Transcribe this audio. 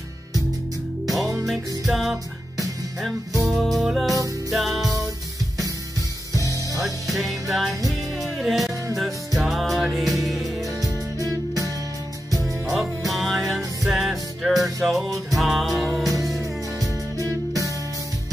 All mixed up and full of doubts. Ashamed I hid in the study of my ancestors' old house.